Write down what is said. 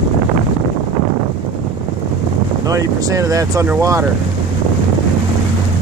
90% of that's underwater.